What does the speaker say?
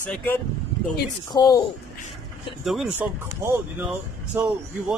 Second, the wind It's cold. The wind is so cold, you know. So we won't.